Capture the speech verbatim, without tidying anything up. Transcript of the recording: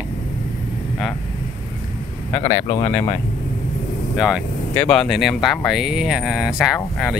Đó. Rất là đẹp luôn anh em ơi. Rồi kế bên thì anh em tám bảy sáu. À,